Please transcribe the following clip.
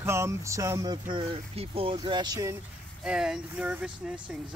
Come some of her people aggression and nervousness, anxiety.